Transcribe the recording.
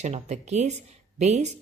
Of the case based.